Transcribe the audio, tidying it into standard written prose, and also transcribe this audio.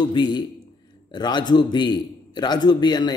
B, Raju B. Raju B అన్న.